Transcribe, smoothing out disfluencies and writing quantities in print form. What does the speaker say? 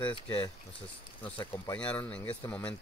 Ustedes que nos acompañaron en este momento.